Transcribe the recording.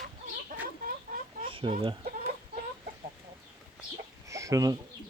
Şöyle. Şunu.